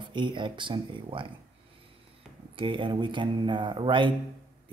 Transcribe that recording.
AX and AY. Okay, and we can write